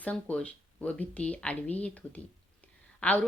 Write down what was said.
संकोच व भीती आडवी येत होती. आवरून.